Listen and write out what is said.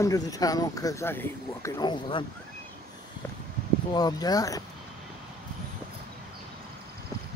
Under the tunnel because I hate walking over them. Love that.